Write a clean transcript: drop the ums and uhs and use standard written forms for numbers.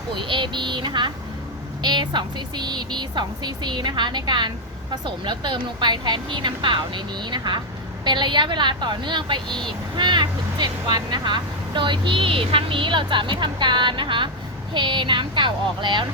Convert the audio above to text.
ปุ๋ย AB นะคะ A 2 cc B 2 cc นะคะ ในการผสมแล้วเติมลงไปแทนที่น้ำเปล่าในนี้นะคะ เป็นระยะเวลาต่อเนื่องไปอีก 5-7 วันนะคะ โดยที่ทั้งนี้เราจะไม่ทำการนะคะ เทน้ำเก่าออกแล้ว